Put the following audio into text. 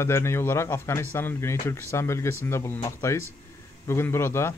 Derneği olarak Afganistan'ın Güney Türkistan bölgesinde bulunmaktayız. Bugün burada.